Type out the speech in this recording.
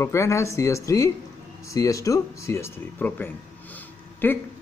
Propane है CH3 CH2 CH3 propane, ठीक।